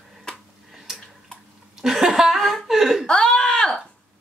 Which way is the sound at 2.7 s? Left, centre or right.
Centre.